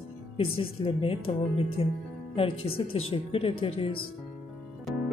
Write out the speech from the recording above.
Bizi izlemeye devam edin. Herkese teşekkür ederiz.